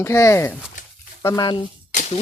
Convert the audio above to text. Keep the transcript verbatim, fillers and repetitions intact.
แค่ ประมาณสูง